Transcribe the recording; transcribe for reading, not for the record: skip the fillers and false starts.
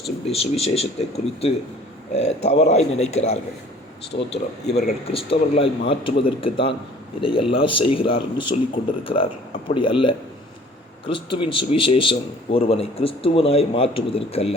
கிறிஸ்துவினுடைய சுவிசேஷத்தை குறித்து தவறாய் நினைக்கிறார்கள். ஸ்தோத்திரம். இவர்கள் கிறிஸ்தவர்களாய் மாற்றுவதற்கு தான் இதையெல்லாம் செய்கிறார் என்று சொல்லிக் கொண்டிருக்கிறார்கள். அப்படி அல்ல. கிறிஸ்துவின் சுவிசேஷம் ஒருவனை கிறிஸ்துவனாய் மாற்றுவதற்கல்ல.